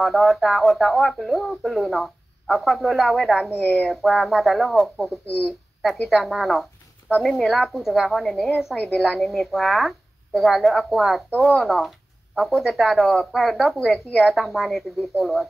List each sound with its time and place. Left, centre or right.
0.0 s speech: centre
3.5 s speech: left
3.9 s speech: centre
13.7 s a woman's voice: centre
14.2 s speech: centre